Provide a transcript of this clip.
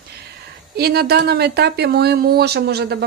И на данном этапе мы можем уже добавлять.